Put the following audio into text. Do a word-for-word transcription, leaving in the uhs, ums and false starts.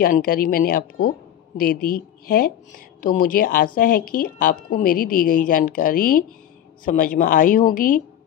जानकारी मैंने आपको दे दी है। तो मुझे आशा है कि आपको मेरी दी गई जानकारी समझ में आई होगी।